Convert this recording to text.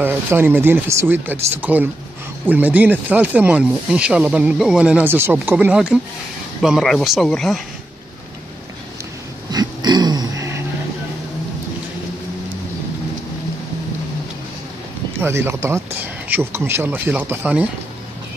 ثاني مدينة في السويد بعد ستوكهولم، والمدينة الثالثة مالمو. إن شاء الله وأنا نازل صوب كوبنهاجن بمر بصورها. هذه لقطات، نشوفكم إن شاء الله في لقطة ثانية.